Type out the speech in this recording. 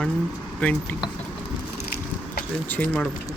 120 change ಮಾಡಬೇಕು.